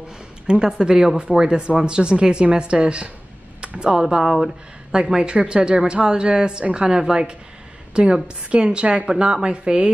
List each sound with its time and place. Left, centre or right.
0.5 s speech: right
4.2 s speech: centre
4.9 s speech: right